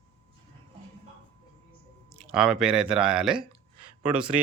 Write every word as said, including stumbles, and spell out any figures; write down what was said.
ఆమె పేరు అయితే రాయాలి. ఇప్పుడు శ్రీ.